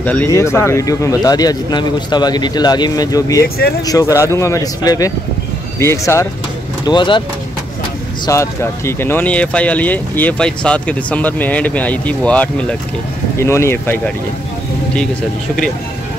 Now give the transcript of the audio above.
कर लीजिएगा। बाकी वीडियो में बता दिया जितना भी कुछ था, बाकी डिटेल आगे मैं जो भी है शो करा दूंगा मैं डिस्प्ले पे। VXR 2007 का, ठीक है, नॉन EFI वाली है। EFI 7 के दिसंबर में एंड में आई थी, वो 8 में लग के, ये नॉन EFI गाड़ी है। ठीक है सर जी, शुक्रिया।